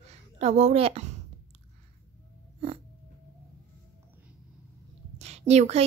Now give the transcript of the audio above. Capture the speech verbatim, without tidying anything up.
Đầu bu đây ạ. Nhiều khi.